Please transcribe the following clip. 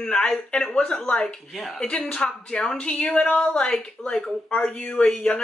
And it wasn't like, it didn't talk down to you at all. Like, are you a young